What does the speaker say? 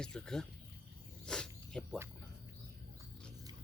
ที่สุดคือ เห็ดปวก